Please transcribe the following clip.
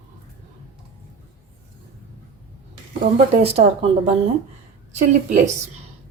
ரொம்ப டேஸ்ட்டாக இருக்கும் இந்த பன்னு. Chilli place.